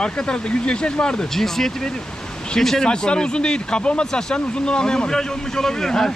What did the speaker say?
Arka tarafta 100 yaş vardı. Cinsiyeti benim. Geçelim bu Şimdi saçları konuyu. uzun değil. Kafa olmadı, saçlarının uzunluğunu anlayamadım. Kamuflaj olmuş olabilir mi?